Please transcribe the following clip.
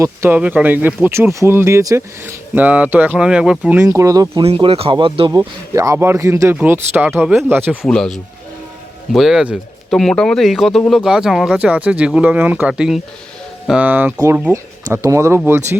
করতে হবে, কারণ এগুলো প্রচুর ফুল দিয়েছে। তো এখন আমি একবার প্রুনিং করে দেবো, প্রুনিং করে খাবার দেবো, আবার কিন্তু এর গ্রোথ স্টার্ট হবে, গাছে ফুল আসবে, বোঝা গেছে? তো মোটামুটি এই কতগুলো গাছ আমার কাছে আছে যেগুলো আমি এখন কাটিং করব। আর তোমাদেরও বলছি।